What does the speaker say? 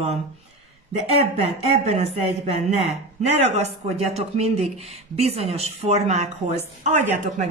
Van. De ebben az egyben ne ragaszkodjatok mindig bizonyos formákhoz, adjátok meg.